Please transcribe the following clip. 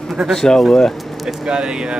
So it's got a.